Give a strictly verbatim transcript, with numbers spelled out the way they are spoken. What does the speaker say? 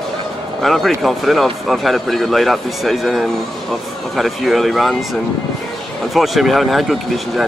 And I'm pretty confident. I've, I've had a pretty good lead up this season, and I've, I've had a few early runs, and unfortunately we haven't had good conditions out.